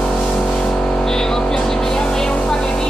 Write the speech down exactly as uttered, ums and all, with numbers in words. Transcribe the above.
Eh, hostia, si me llama ya un paquetillo.